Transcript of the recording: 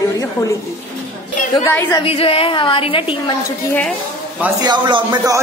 हो रही है होली की। तो गाइस अभी जो है हमारी ना टीम बन चुकी है। मासी आओ व्लॉग में तो आओ।